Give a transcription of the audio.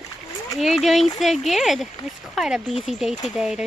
You're doing so good. It's quite a busy day today.